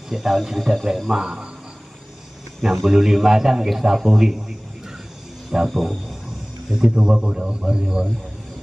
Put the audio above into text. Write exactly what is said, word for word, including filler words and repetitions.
Tahun sewidak lima, enam puluh lima kan Gestapo ki. Gestapo. Jadi tua udah umur.